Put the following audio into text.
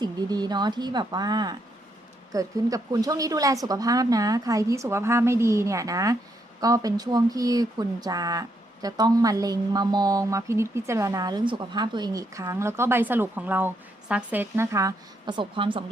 สิ่งดีๆเนาะที่แบบว่า เกิดขึ้นกับคุณช่วงนี้ดูแลสุขภาพนะ ใครที่สุขภาพไม่ดีเนี่ยนะ ก็เป็นช่วงที่คุณจะต้องมาเล็งมามองมาพินิจพิจารณาเรื่องสุขภาพตัวเองอีกครั้ง แล้วก็ใบสรุปของเรา success นะคะ ประสบความสำเร็จ